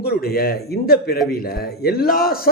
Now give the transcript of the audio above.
உங்களுடைய இந்த பிறவியில எல்லா